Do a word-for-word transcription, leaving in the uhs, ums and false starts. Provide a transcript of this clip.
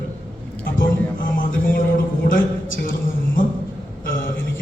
അപ്പം ആ മാധ്യമങ്ങളോട് കൂടെ ചേർന്ന് നിന്ന് ആ, എനിക്ക്.